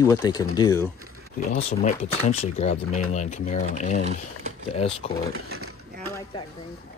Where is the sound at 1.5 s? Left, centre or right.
Left.